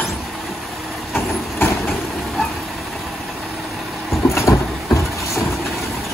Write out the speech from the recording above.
(no speech)